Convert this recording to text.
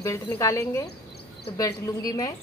Belt निकालेंगे तो belt लूँगी मैं।